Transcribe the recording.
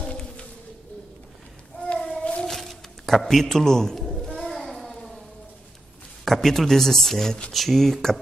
Capítulo 17.